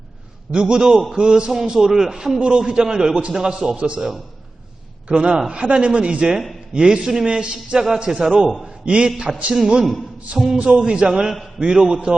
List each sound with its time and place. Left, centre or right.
0.5 s a man's voice: right
3.8 s a man's voice: right
8.8 s a man's voice: right
9.0 s a man's voice: centre
10.7 s a man's voice: right